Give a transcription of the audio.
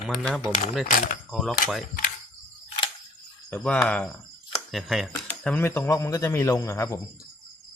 มันนะครับผมได้ทำเอาล็อกไว้ แบบว่า ยังไงอะถ้ามันไม่ตรงล็อกมันก็จะไม่ลงอะครับผม